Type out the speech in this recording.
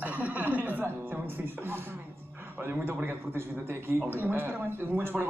Exato, é muito fixe. Olha, muito obrigado por teres vindo até aqui. Obrigado. E muitos parabéns. Muitos parabéns.